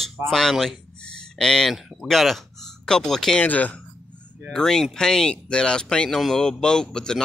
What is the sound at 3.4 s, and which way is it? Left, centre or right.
Speech, left.